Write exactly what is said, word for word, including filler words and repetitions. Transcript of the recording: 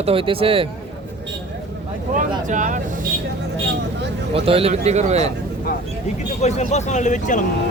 কত হইতেছে? কত হইলে বিক্রি করবেন?